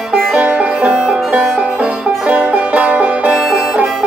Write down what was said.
(no speech)